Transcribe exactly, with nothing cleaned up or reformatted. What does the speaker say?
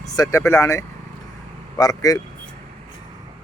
സെറ്റപ്പിലാണ് work.